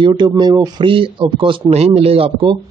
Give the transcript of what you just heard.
YouTube में वो free of cost नहीं मिलेगा आपको।